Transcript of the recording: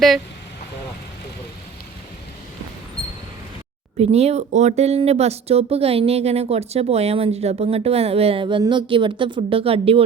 പിന്നെ ഈ ഹോട്ടലിന്റെ ബസ് സ്റ്റോപ്പ് കഴിഞ്ഞേക്കണേ കുറച്ച് പോയാൽ മതി. അപ്പോൾ ഇങ്ങോട്ട് വന്ന് നോക്കി, ഇവിടുത്തെ ഫുഡൊക്കെ അടിപൊളി.